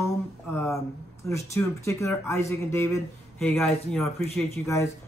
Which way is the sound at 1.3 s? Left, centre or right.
Centre.